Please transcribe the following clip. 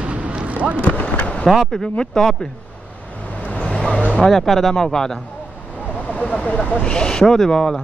Top, viu? Muito top. Olha a cara da malvada. Show de bola.